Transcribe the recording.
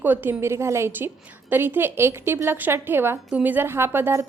कोथिंबीर घालायची. तर इथे एक टीप लक्षात ठेवा, तुम्ही जर हा पदार्थ